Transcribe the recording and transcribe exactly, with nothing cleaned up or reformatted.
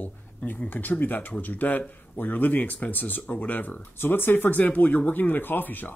And you can contribute that towards your debt or your living expenses or whatever. So let's say, for example, you're working in a coffee shop.